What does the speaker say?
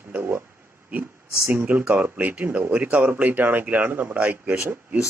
ഉണ്ടാവുക? ഈ single cover plate ഉണ്ടാവും. ഒരു കവർ പ്ലേറ്റ് ആണെങ്കിലാണ് നമ്മുടെ ആ ഇക്വേഷൻ യൂസ്.